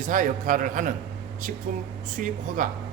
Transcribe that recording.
기사 역할을 하는 식품 수입 허가.